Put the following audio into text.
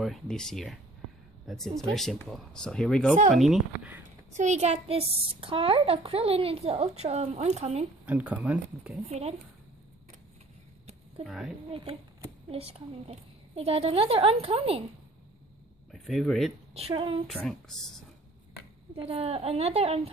This year. That's it. It's very simple. So here we go, Panini. So we got this card of Krillin. It's the ultra uncommon. Uncommon, okay. Here, Dad. All right. Right there. This common. Okay. We got another uncommon. My favorite. Trunks. Trunks. We got another uncommon.